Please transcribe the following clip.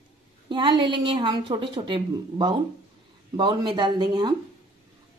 यहाँ ले लेंगे हम छोटे छोटे बाउल, बाउल में डाल देंगे हम।